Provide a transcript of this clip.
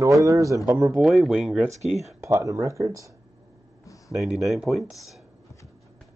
Oilers and Bummer Boy, Wayne Gretzky, Platinum Records, 99 points.